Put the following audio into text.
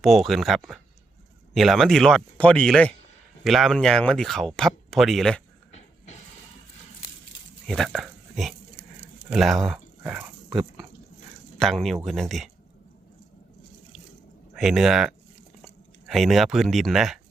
โป้ขึ้นครับ นี่แหละมันที่รอดพอดีเลย เวลามันยางมันที่เข่าพับพอดีเลย นี่แหละนี่ เวลา ปึ๊บ ตั้งนิ้วขึ้นจังที ให้เนื้อพื้นดินนะ